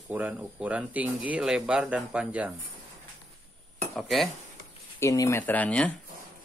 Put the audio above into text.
Ukuran-ukuran tinggi, lebar, dan panjang. Oke, ini meterannya.